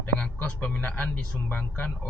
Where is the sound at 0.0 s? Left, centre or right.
Centre.